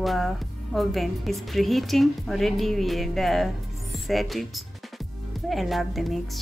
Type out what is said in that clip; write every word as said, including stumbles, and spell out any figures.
Our oven is preheating already. We had uh, set it. I love the mixture.